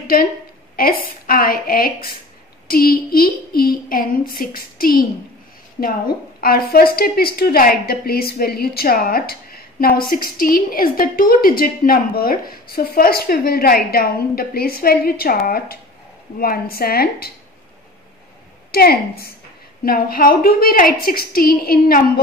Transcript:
Written SIXTEEN 16. Now our first step is to write the place value chart. Now 16 is the two-digit number. So first we will write down the place value chart, ones and tens. Now how do we write 16 in number?